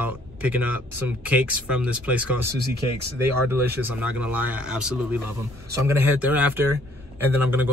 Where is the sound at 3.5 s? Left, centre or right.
Centre.